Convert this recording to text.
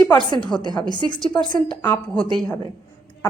Percent হতে হবে, 60% up হতেই হবে।